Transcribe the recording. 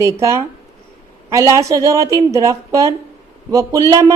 देखा, अला शजरतिन दरख्त पर, व कुल्लमा।